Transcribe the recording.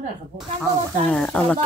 Hə, Allah.